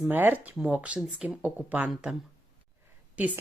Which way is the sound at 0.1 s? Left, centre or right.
Right.